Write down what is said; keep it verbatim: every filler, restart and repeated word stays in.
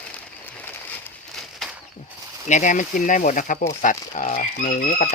แหนแดงมันกินได้หมดนะครับ พวกสัตว์เอ่อหนูกระ